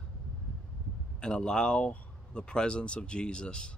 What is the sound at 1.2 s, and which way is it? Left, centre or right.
Speech, centre.